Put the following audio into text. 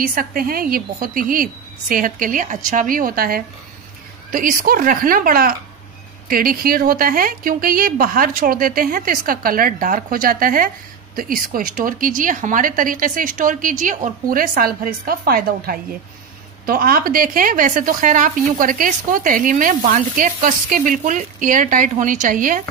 सकते हैं। ये बहुत ही सेहत के लिए अच्छा भी होता है। तो इसको रखना बड़ा टेढ़ी खीर होता है, क्योंकि ये बाहर छोड़ देते हैं तो इसका कलर डार्क हो जाता है। तो इसको स्टोर कीजिए, हमारे तरीके से स्टोर कीजिए और पूरे साल भर इसका फ़ायदा उठाइए। तो आप देखें, वैसे तो खैर आप यूं करके इसको थैली में बांध के कस के बिल्कुल एयर टाइट होनी चाहिए।